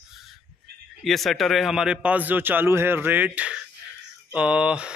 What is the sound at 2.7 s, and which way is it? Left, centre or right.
A man's voice, right.